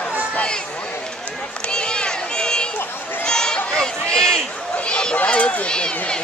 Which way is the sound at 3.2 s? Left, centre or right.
Centre.